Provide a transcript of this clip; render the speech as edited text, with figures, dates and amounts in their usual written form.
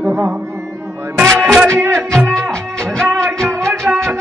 کرنا۔